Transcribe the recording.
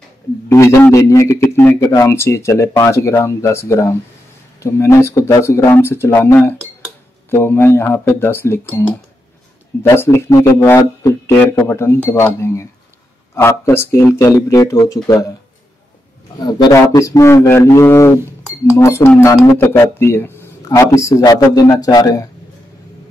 Division देनी है कि कितने ग्राम से ये चले, 5 ग्राम, 10 ग्राम। तो मैंने इसको 10 ग्राम से चलाना है, तो मैं यहाँ पे 10 लिखूँगा। 10 लिखने के बाद फिर टेयर का बटन दबा देंगे। आपका स्केल कैलिब्रेट हो चुका है। अगर आप इसमें वैल्यू 999 तक आती है, आप इससे ज़्यादा देना चाह रहे हैं।